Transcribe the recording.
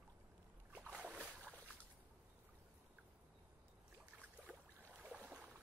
(no speech)